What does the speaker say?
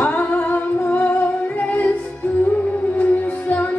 Amores.